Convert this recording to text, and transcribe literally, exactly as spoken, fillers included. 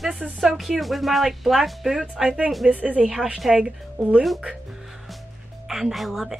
This is so cute with my like black boots. I think this is a hashtag Luke, and I love it.